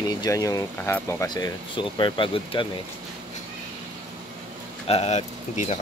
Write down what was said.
Binidyoan yung kahapon kasi super pagod kami. At hindi na.